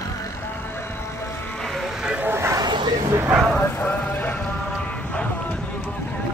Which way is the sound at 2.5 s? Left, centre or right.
Right.